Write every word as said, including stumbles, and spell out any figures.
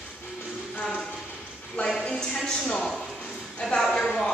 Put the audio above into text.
Um, like intentional about your walk.